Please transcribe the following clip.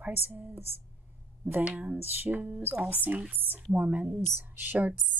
Prices, Vans shoes, All Saints, more men's shirts.